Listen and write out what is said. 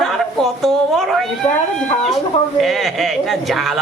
আর কত বড়। এটার ঝাল হবে। হ্যাঁ, এটা ঝাল।